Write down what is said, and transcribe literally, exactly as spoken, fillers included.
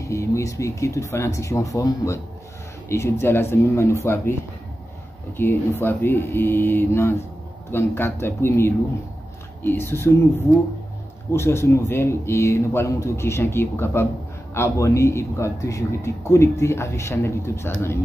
Et moi espère que tout fanatique en forme. Ouais. Et je dis à la semaine, nous frapper. Ok, nous frapper et dans trente-quatre premiers lots. Et sous ce nouveau ou sur ce nouvelle, et nous allons montrer qui qui pour capable abonner et pour capable toujours rester connecté avec chaîne YouTube ça.